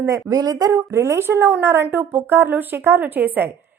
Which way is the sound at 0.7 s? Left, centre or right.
Right.